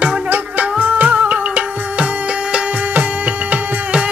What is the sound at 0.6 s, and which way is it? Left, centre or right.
Music, right.